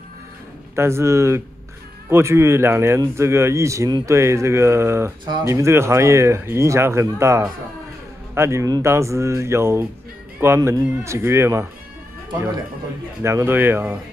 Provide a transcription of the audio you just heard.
但是过去2年这个疫情对这个你们这个行业影响很大。那你们当时有关门几个月吗？关了2个多月。2个多月啊。